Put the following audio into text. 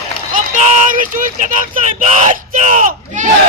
आमदार विश्वजित कदम साहेबांचा.